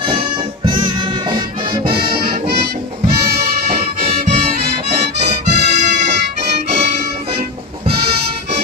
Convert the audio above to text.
(no speech)